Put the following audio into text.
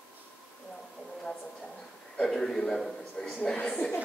No, maybe that's a 10. A dirty 11, as they say. Yes.